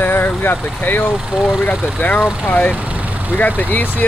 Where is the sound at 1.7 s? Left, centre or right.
Left.